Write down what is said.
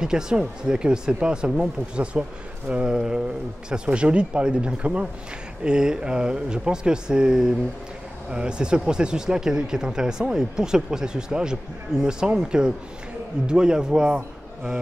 C'est-à-dire que ce n'est pas seulement pour que ça soit joli de parler des biens communs. Et je pense que c'est ce processus-là qui est intéressant. Et pour ce processus-là, il me semble qu'il doit y avoir